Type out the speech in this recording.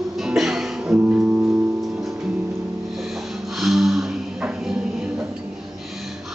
Ay, ay, ay, ay.